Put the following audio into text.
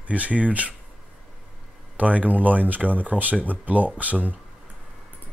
These huge diagonal lines going across it with blocks and